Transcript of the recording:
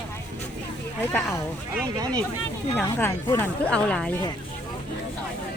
ไผก็เอา เอาลงแค่นี้ ที่หยังกันผู้นั้นคือเอาหลายแท้